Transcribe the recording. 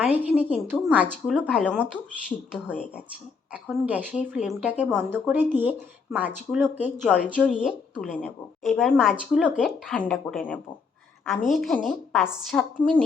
আর এখানে কিন্তু মাছগুলো ভালো মতো সিদ্ধ হয়ে গেছে। এখন গ্যাসের ফ্লেমটাকে বন্ধ করে দিয়ে মাছগুলোকে জল জড়িয়ে তুলে নেব। এবার মাছগুলোকে ঠান্ডা করে নেব। আমি এখানে 5-7 মিনিট।